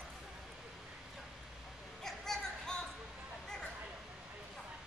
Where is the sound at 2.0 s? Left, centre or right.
Centre.